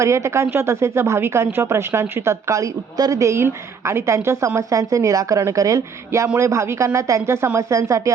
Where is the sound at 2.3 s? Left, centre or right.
Right.